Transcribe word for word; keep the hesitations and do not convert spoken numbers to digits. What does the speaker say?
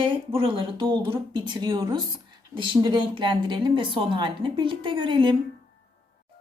Ve buraları doldurup bitiriyoruz. Hadi şimdi renklendirelim ve son halini birlikte görelim.